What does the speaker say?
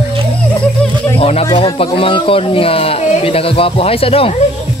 O na po akong pag-umangkon nga pinakagwapo. Hi sa dong.